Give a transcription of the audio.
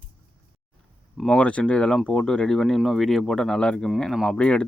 மோகரச்செண்டு இதெல்லாம் போட்டு ரெடி பண்ணி இன்னும் வீடியோ போட்டால் நல்லா இருக்குங்க. நம்ம அப்படியே எடுத்து.